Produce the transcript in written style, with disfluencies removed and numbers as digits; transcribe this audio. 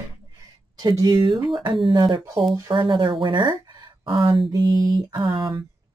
To do another poll for another winner on the